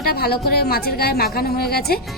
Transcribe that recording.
ভালো করে মাছের গায়ে মাখানো হয়ে গেছে।